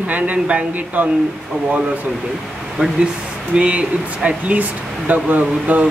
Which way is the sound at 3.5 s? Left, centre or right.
Right.